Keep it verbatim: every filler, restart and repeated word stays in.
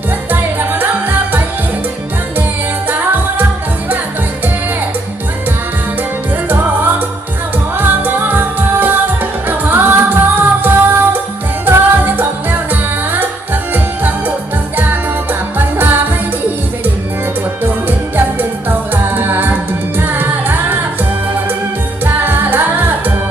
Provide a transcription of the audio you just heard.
ใจละมาลำลาไป คำแน่สาวมาลำกับที่ว่าซอยแก่มันนาหนึ่งเหลือสองเอามองมองมองเอามองมองมองแสงทองจะส่องแล้วนะ คำไหนคำพูดคำจาก็กลับปันพาไม่ดีไปดิ่งแต่ปวดจงเห็นจำเป็นต้องลา ลาลาก่อนลาลาก่